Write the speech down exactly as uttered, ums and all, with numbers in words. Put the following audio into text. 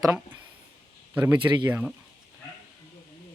ക്ഷേത്രം നിർമ്മിച്ചിരിക്കുകയാണ്.